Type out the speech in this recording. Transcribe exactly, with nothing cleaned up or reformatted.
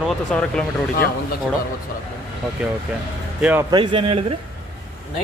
ಅರವತ್ತು ಸಾವಿರ ಕಿಲೋಮೀಟರ್ ಓಡಿದ್ಯಾ? ಒಂದು ಲಕ್ಷದ ಅರವತ್ತು ಸಾವಿರ. Okay okay. Price ಏನು ಹೇಳಿದ್ರಿ?